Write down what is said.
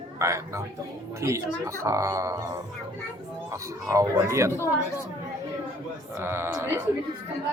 8เนาะ ที่อควาเรียม